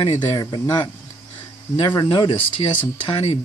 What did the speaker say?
There, but never noticed. He has some tiny